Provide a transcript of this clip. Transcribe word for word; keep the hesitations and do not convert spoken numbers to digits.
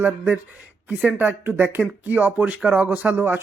কিচেনটা একটু দেখেন কি অপরিষ্কার অগোছালো।